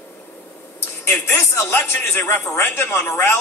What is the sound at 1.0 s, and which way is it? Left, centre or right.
A man's voice, left.